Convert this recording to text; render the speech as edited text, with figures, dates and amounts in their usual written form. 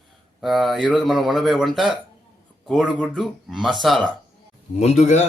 ఈరోజు మనం వండబోయే వంట కోడిగుడ్డు మసాలా. ముందుగా